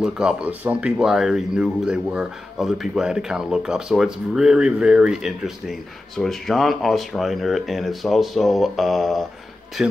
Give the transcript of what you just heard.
Look up. Some people I already knew who they were. Other people I had to kind of look up. So it's very, very interesting. So it's John Ostrander, and it's also Tim.